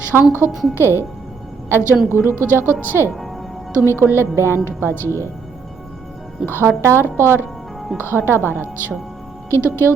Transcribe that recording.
শঙ্খ ফুঁকে একজন গুরু পূজা করছে, তুমি করলে ব্যান্ড বাজিয়ে। ঘটার পর ঘটা বাড়াচ্ছ, কিন্তু কেউ।